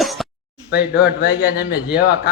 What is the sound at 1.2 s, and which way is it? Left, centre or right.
Speech, left.